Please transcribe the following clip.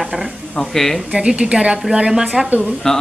Oke. Jadi di Dara Biru Arema 1.